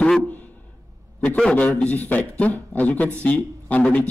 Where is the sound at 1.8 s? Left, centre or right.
Left.